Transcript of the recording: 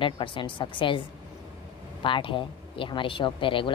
100% success part है। ये हमारी शॉप पे रेगुलर।